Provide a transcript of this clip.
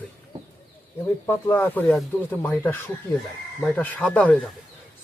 এভাবে পাতলা করে একদম যাতে মাটিটা শুকিয়ে যায়, মাটিটা সাদা হয়ে যাবে।